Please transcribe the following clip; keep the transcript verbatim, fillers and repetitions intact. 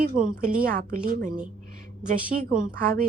गुंफली आपुली मने. जशी गुंफावी.